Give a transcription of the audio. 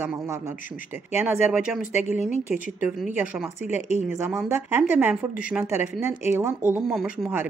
Zamanlarına düşmüşdü. Yəni Azərbaycan müstəqilliyinin keçid dövrünü yaşaması ilə eyni zamanda həm də mənfur düşmən tərəfindən elan olunmamış müharibə.